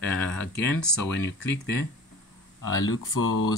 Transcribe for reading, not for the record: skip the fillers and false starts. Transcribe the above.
Again, so when you click there, look for